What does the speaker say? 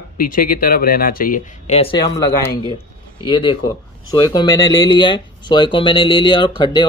पीछे की तरफ रहना चाहिए। ऐसे हम लगाएंगे। ये देखो सोई को मैंने ले लिया है, सोई को मैंने ले लिया और खड्डे।